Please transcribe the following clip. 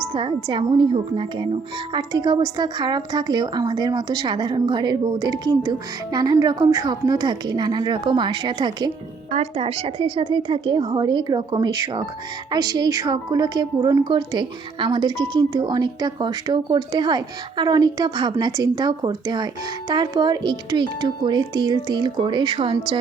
যেমনই হোক না কেন, আর্থিক অবস্থা খারাপ থাকলেও আমাদের মতো সাধারণ ঘরের বউদের কিন্তু নানান রকম স্বপ্ন থাকে, নানান রকম আশা থাকে, আর তার সাথে সাথেই থাকে হরেক রকমের শখ। আর সেই শখগুলোকে পূরণ করতে আমাদেরকে কিন্তু অনেকটা কষ্টও করতে হয় আর অনেকটা ভাবনা চিন্তাও করতে হয়। তারপর একটু একটু করে তিল তিল করে সঞ্চয়।